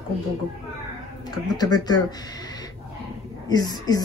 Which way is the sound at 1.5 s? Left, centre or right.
Centre.